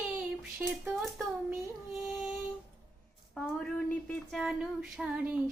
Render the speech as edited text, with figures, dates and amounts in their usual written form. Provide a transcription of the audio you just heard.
সে তো তুমি, পরনে পেঁচানো শাড়ি।